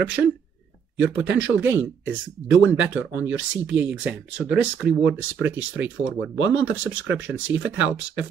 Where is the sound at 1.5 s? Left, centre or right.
Centre.